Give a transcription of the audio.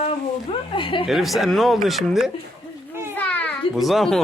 Oldu. Elif sen ne oldun şimdi? Buzağı mı?